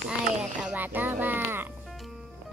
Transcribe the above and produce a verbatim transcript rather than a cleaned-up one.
Ayo toba-toba.